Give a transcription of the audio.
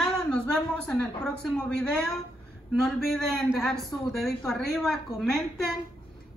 Nada, nos vemos en el próximo video. No olviden dejar su dedito arriba, comenten.